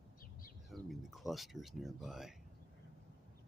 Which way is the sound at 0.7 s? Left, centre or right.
Centre.